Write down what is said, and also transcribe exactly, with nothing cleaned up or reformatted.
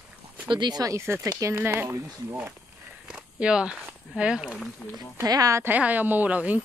So this one is the second lap. 榴蓮樹喎。有啊，係啊，榴蓮樹嚟個。睇下睇下有冇榴蓮。